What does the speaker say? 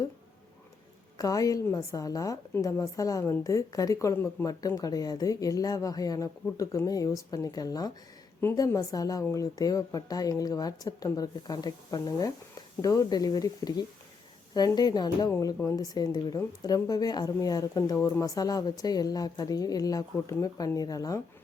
காயல் மசாலா. இந்த மசாலா வந்து கறி குழம்புக்கு மட்டும் கிடையாது, எல்லா வகையான கூட்டுக்குமே யூஸ் பண்ணிக்கலாம். இந்த மசாலா உங்களுக்கு தேவைப்பட்டால் எங்களுக்கு வாட்ஸ்அப் நம்பருக்கு கான்டாக்ட் பண்ணுங்கள். Door delivery free. 2 நாளில் உங்களுக்கு வந்து சேர்ந்துவிடும். ரொம்பவே அருமையாக இருக்கும். இந்த ஒரு மசாலா வச்சு எல்லா கறியும் எல்லா கூட்டுமே பண்ணிடலாம்.